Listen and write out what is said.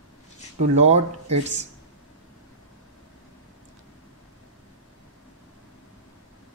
To load its.